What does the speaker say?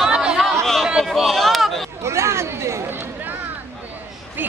Troppo forte! Grande!